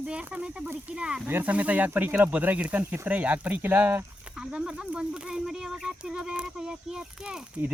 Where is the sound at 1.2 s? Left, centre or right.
Right.